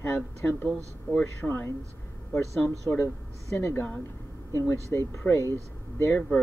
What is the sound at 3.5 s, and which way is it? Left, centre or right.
Speech, left.